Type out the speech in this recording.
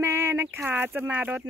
แม่นะคะจะมารด